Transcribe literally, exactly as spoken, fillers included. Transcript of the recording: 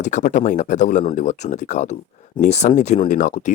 అది కపటమైన పెదవుల నుండి వచ్చునది కాదు. నీ సన్నిధి నుండి నాకు.